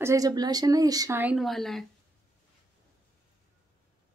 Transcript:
अच्छा, ये जो ब्लश है ना, ये शाइन वाला है।